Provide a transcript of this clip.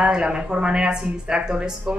De la mejor manera, sin distractores, como